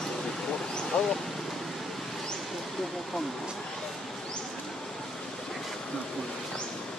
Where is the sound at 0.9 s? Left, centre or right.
Left.